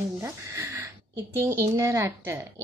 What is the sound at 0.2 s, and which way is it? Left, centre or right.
A woman's voice, right.